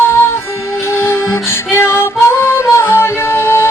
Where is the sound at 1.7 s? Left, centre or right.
Left.